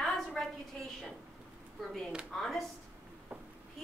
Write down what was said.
Has a reputation for being honest,